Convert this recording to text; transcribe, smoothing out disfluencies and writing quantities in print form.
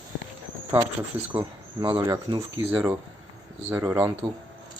Tarcze, wszystko nadal jak nówki, 0, 0 rantu.